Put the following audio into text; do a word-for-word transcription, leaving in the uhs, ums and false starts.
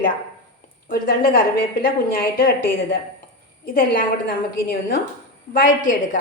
ഒരു തണ്ട് കറിവേപ്പില കുഞ്ഞായിട്ട് കട്ട് ചെയ്തത്. ഇതെല്ലാം കൂടി നമുക്കിനി ഒന്ന് വഴറ്റിയെടുക്കാം.